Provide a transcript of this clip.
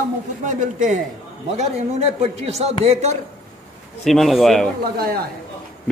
मुफ्त में मिलते हैं, मगर इन्होंने 2500 देकर सीमन लगवाया है।